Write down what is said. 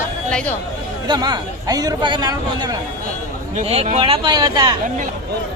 ಅಲ್ಲ ಇದು. ಇದಮ್ಮ 500 ರೂಪಾಯಿಗೆ 400 ರೂಪಾಯಿ ಒಂದೇ ಮೇಡಮ್. ಕೊಡಪ್ಪ ಇವತ್ತ.